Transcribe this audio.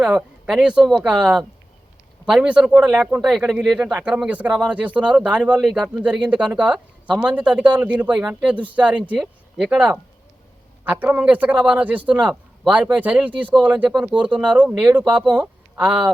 కనీసం ఒక పర్మిషన్ కూడా లేకుండా ఇక్కడ వీళ్ళు ఏంటంటే అక్రమంగా ఇసుక రవాణా చేస్తున్నారు. దానివల్ల ఈ ఘటన జరిగింది. కనుక సంబంధిత అధికారులు దీనిపై వెంటనే దృష్టి సారించి ఇక్కడ అక్రమంగా ఇసుక రవాణా చేస్తున్న వారిపై చర్యలు తీసుకోవాలని చెప్పని కోరుతున్నారు. నేడు పాపం ఆ